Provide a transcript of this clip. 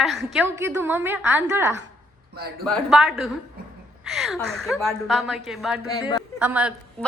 કેવું કીધું મમ્મી? આંધળા બાડું. આમાં કે બાડું. આમાં કે બાડું દે. આમાં.